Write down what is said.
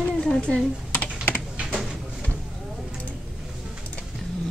Dante.